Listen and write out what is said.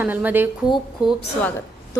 चॅनलमध्ये खूप खूप स्वागत.